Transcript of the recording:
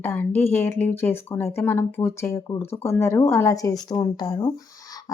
అండి. Hair leave చేసుకొని అయితే మనం పూజ చేయకూడదు. కొందరు అలా చేస్తూ ఉంటారు.